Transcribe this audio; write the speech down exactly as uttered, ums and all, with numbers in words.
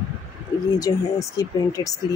ये जो है इसकी प्रिंटेड स्लीव।